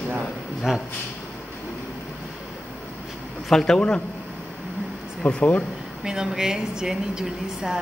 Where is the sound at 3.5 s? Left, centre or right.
Centre.